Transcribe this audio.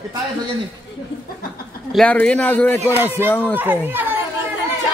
¿Qué tal eso, Jenny? Le arruina su decoración usted.